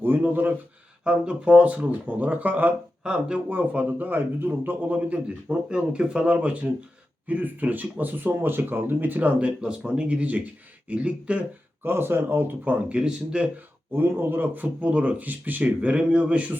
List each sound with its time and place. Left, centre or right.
0.0 s a sound: right
1.0 s speech: centre
3.0 s a man's voice: centre; by 4.8 s right
4.8 s speech: right
11.8 s a man's voice: right
13.0 s speech: centre
13.9 s speech: right